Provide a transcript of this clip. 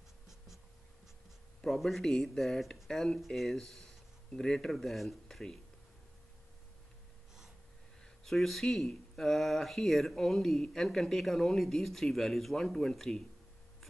Probability that n is greater than 3. So you see here only n can take on only these three values, 1, 2 and 3.